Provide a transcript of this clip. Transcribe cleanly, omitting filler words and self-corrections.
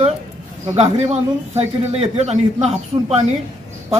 घागरी बांधून सायकलीला येतात आणि इथनं हापसून पाणी.